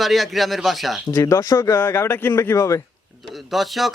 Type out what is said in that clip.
বাড়িয়া গ্রামের বাসা। জি দর্শক, গাড়িটা কিনবে কিভাবে? দর্শক।